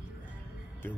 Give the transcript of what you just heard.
There